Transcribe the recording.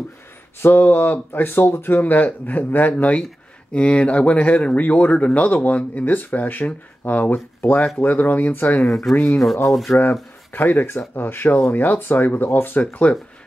So I sold it to him that night, and I went ahead and reordered another one in this fashion with black leather on the inside and a green or olive drab Kydex shell on the outside with the offset clip.